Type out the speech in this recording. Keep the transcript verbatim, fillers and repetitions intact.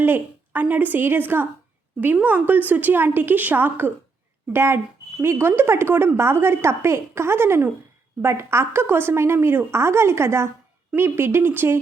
లే అన్నాడు సీరియస్గా. విమ్ము అంకుల్, సుచి ఆంటీకి షాక్. డాడ్, మీ గొంతు పట్టుకోవడం బావగారి తప్పే కాదనను. బట్ అక్క కోసమైనా మీరు ఆగాలి కదా. మీ బిడ్డనిచ్చే.